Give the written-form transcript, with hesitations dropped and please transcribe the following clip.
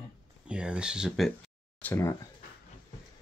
Yeah, this is a bit tonight.